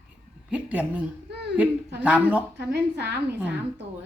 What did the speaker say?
ผิดแต้มหนึ่ง ผิดสามเนาะ คันแม่นสามนี่ สามตัว